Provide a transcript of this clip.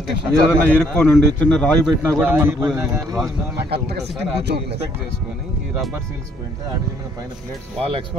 ఏదైనా ఇరుక్కొని ఉండి చిన్న రాయి పెట్టినా కూడా మనకు ఇన్స్పెక్ట్ చేసుకొని ఈ రబ్బర్ సీల్స్ పోయింటే అడిషనల్గా పైన ప్లేట్స్ వాళ్ళు.